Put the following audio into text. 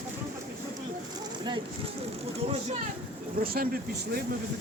Блядь, по дорозі в Рошен би пішли, ми б.